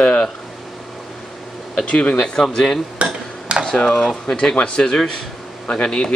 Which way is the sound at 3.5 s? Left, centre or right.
Right.